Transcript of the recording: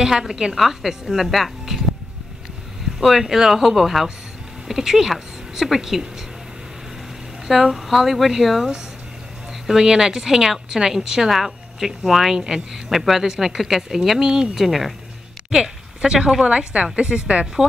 They have like an office in the back. Or a little hobo house. Like a tree house. Super cute. So, Hollywood Hills. So we're gonna just hang out tonight and chill out, drink wine, and my brother's gonna cook us a yummy dinner. Get such a hobo lifestyle. This is the pool.